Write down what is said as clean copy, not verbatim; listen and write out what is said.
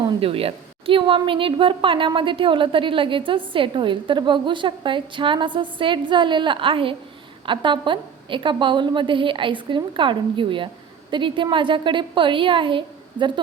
होऊन देऊयात किंवा मिनिटभर पाण्यामध्ये ठेवलं तरी लगेचच सेट होईल. तर बघू शकताय, छान असं सेट झालेलं आहे. आता आपण एका बाउलमध्ये हे आईस्क्रीम काढून घेऊया. तर इथे माझ्याकडे पळी आहे. जर